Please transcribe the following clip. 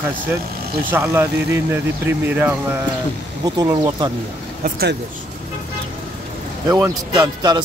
Xasen, وإن شاء الله ad irin di primera, البطولة الوطنية. Afqadac. Iwa nettar-as.